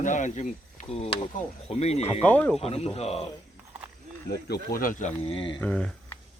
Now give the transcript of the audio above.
나는 지금 그 고민이 가까워요, 거기도. 관음사 목조 보살상이 예.